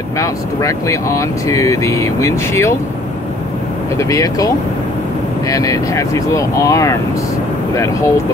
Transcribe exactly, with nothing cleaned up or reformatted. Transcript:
It mounts directly onto the windshield of the vehicle, and it has these little arms that hold the